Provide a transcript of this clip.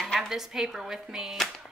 I have this paper with me.